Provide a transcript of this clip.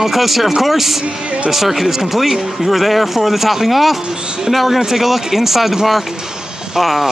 Coaster, of course. The circuit is complete. We were there for the topping off, and now we're going to take a look inside the park.